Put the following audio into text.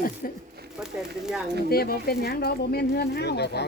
ป้าแตนเป็นอย่าง เต้บ่เป็นหยังดอกบ่แม่นเฮือนเฮา